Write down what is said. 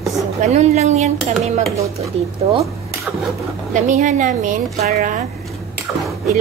So, ganun lang yan kami magluto dito. Damihan namin para.